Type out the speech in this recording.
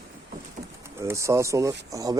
Sağa sola haber.